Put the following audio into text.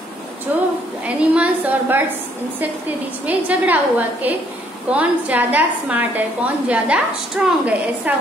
जो एनिमल्स और birds, insects के बीच में झगड़ा हुआ कि कौन ज्यादा स्मार्ट है, कौन ज्यादा स्ट्रांग है, ऐसा।